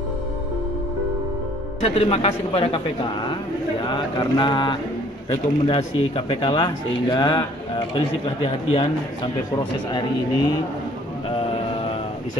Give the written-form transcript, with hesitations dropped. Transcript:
Saya terima kasih kepada KPK ya, karena rekomendasi KPK lah sehingga prinsip kehati-hatian sampai proses hari ini bisa.